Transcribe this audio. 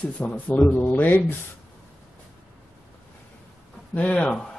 Sits on its little legs. Now,